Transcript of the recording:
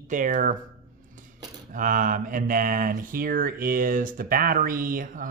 There. And then here is the battery.